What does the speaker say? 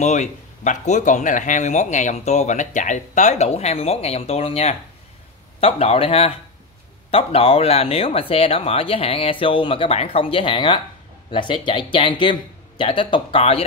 10, vạch cuối cùng này là 21.000 vòng tua và nó chạy tới đủ 21.000 vòng tua luôn nha. Tốc độ đây ha. Tốc độ là nếu mà xe đã mở giới hạn ECU mà các bạn không giới hạn á là sẽ chạy tràn kim, chạy tới tục cò dưới.